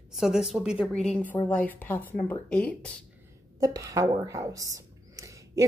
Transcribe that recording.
So this will be the reading for life path number 8, the Powerhouse. If